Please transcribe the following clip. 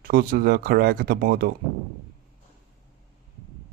Choose the correct model.